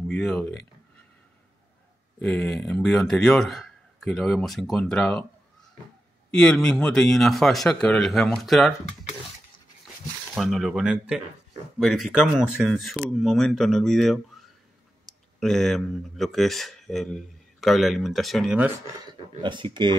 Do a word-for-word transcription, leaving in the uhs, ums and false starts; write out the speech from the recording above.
Video de eh, en video anterior que lo habíamos encontrado, y el mismo tenía una falla que ahora les voy a mostrar cuando lo conecte. Verificamos en su momento en el video eh, lo que es el cable de alimentación y demás, así que.